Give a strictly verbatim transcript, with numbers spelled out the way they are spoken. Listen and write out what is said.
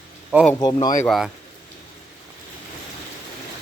อ๋อของผมน้อยกว่า